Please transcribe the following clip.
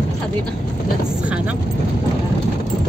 حضينا. بدات السخانه.